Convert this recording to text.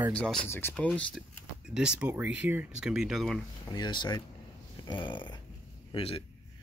Our exhaust is exposed. This bolt right here is going to be another one on the other side. Where is it?